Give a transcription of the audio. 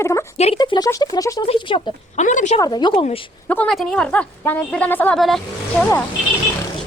Ama geri gittik, flash açtık. Flash açtığımızda hiçbir şey yoktu. Ama orada bir şey vardı. Yok olmuş. Yok olma yeteneği vardı da. Yani birden mesela böyle şey oluyor ya.